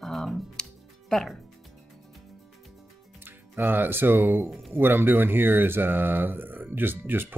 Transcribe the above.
better. So what I'm doing here is just